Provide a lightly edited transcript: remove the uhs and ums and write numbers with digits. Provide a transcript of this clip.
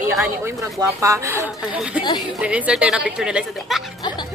Iya ani oy murag gwapa. Insert tayo na picture nila sa.